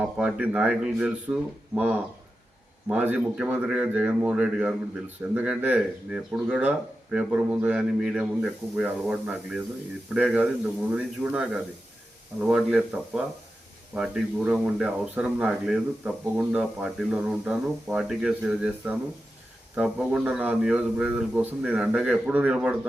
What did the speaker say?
Party నాయకులు తెలుసు, మా మాజీ ముఖ్యమంత్రి గారు జగన్మోహన్ రెడ్డి గారు కూడా తెలుసు. ఎందుకంటే నేను ఎప్పుడు కూడా పేపర్ ముందు కానీ మీడియా ముందు ఎక్కువ పోయే అలవాటు నాకు లేదు. ఇప్పుడే కాదు, ఇంతకు ముందు నుంచి కూడా నాకు అది అలవాటు లేదు తప్ప పార్టీకి దూరంగా ఉండే అవసరం నాకు లేదు. తప్పకుండా పార్టీలోనే ఉంటాను, పార్టీకే సేవ చేస్తాను. తప్పకుండా నా నియోజక ప్రజల కోసం నేను అండగా ఎప్పుడూ నిలబడతాను.